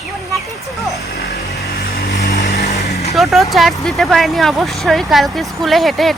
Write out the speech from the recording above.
টোটো charge দিতে পারেনি অবশ্যই, কালকে স্কুলে হেঁটে হেঁটে।